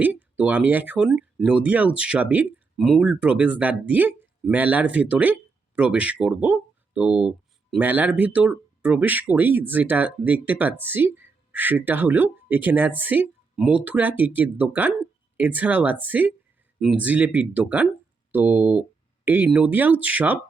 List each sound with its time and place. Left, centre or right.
0.0 s speech: centre